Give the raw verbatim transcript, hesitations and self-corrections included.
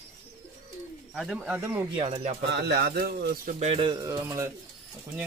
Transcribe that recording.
അത് അത് മുഗിയാണല്ലേ? അല്ല, അത് ബേഡ് നമ്മള് കുഞ്ഞു.